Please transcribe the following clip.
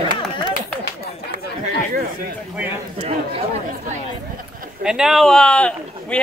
And now we